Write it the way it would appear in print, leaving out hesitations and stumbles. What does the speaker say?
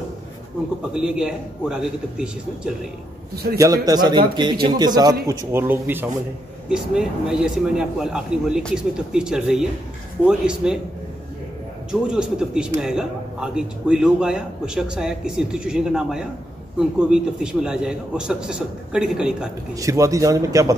उनको पकड़ लिया गया है और आगे की तफ्तीश इसमें चल रही है। तो सर, क्या लगता है सर, इनके साथ कुछ और लोग भी शामिल हैं? इसमें जैसे मैंने आपको आखिरी बोली कि इसमें तफ्तीश चल रही है और इसमें जो जो इसमें तफ्तीश में आएगा, आगे कोई लोग आया, कोई शख्स आया, किसी इंस्टीट्यूशन का नाम आया, उनको भी तफ्तीश में लाया जाएगा और सख्त से सख्त, कड़ी से कड़ी कार्रवाई की जाएगी। शुरुआती जांच में क्या पता?